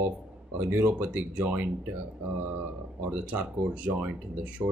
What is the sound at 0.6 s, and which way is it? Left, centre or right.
Speech, right.